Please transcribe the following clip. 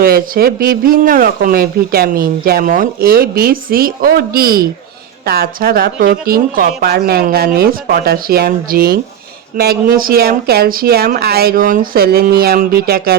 রয়েছে বিভিন্ন রকমের ভিটামিন, যেমন A, B, C O D. তাছাড়া protein, copper, manganese, potassium, zinc, magnesium, calcium, iron, selenium, beta.